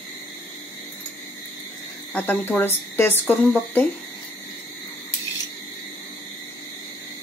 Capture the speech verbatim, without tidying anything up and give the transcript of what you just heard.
आता मी थोडं टेस्ट करून बघते.